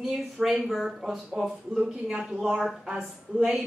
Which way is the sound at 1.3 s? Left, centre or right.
Centre.